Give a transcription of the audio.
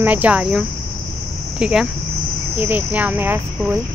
मैं जा रही हूँ, ठीक है। ये देख लें आप मेरा स्कूल।